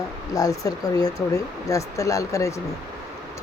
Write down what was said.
लालसर करूया थोडे, जास्त लाल करायचे नाही.